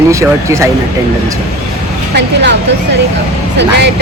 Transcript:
आणि शेवटची sine attendance. पण ती लावतोच तरी का सगळ्या.